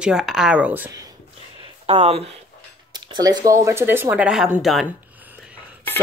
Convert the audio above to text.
Your arrows. So let's go over to this one that I haven't done.